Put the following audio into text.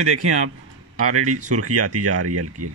देखें आप, ऑलरेडी सुर्खी आती जा रही है हल्की।